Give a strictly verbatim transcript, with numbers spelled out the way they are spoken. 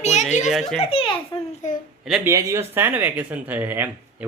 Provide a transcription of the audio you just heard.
જઈ રહ્યા છે. એટલે બે દિવસ થાય ને વેકેશન થયે એમ.